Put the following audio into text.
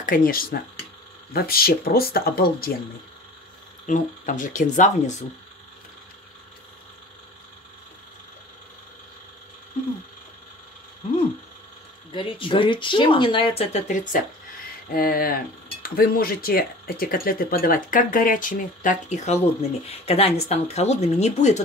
Конечно, вообще просто обалденный. Ну, там же кинза внизу. Горячо. Горячо. Чем мне нравится этот рецепт? Вы можете эти котлеты подавать как горячими, так и холодными. Когда они станут холодными, не будет.